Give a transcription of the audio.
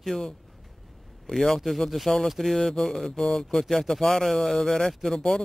Og ég átti svolítið sálarstríð upp á hvort ég ætti að fara eða vera eftir um borð.